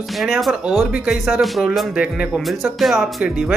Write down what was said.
And यहाँ पर और भी कई सारे प्रॉब्लम देखने को मिल सकते हैं आपके डिवाइस।